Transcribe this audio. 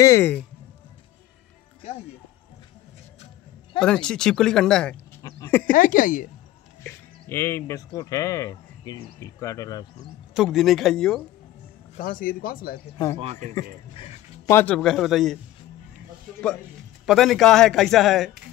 ए क्या है ये? पता नहीं, छिपकली का अंडा है। है क्या ये? ये बिस्कुट है, क्या डाला इसमें? थूक दी, नहीं खाइयो। कहाँ से ये दुकान से लाए थे? हाँ। 5 रुपये। 5 रुपये का है, बताइए। पता नहीं कहाँ है, कैसा है।